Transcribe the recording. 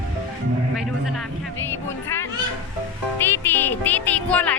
ไปดูสนามแข่งดีบุญขั้น ตีตีตีตี过来。